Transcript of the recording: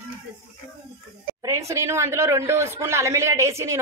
Friends, నేను అందులో 2 స్పూన్ల అల్లం ఎల్లిగడ్డ వేసి నేను.